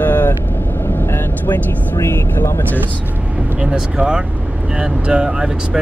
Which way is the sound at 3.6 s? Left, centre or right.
Centre.